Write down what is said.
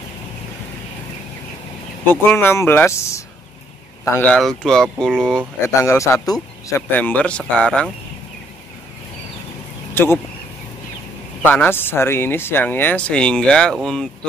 Pukul 16 tanggal 1 September sekarang cukup panas hari ini siangnya, sehingga untuk